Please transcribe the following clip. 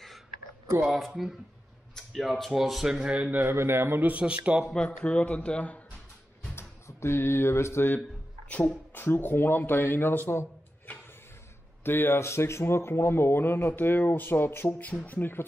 God aften. Jeg tror simpelthen, at vi nærmere nødt til at stoppe med at køre den der. Fordi hvis det er 20 kroner om dagen eller sådan noget. Det er 600 kroner om måneden, og det er jo så 2.000 i kvartalet.